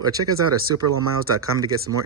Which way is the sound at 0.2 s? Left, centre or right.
Right.